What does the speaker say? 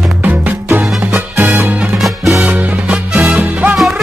(no speech)